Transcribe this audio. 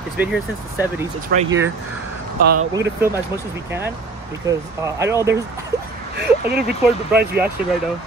It's been here since the 70s. It's right here. We're gonna film as much as we can because I don't know, there's... I'm gonna record Brian's reaction right now.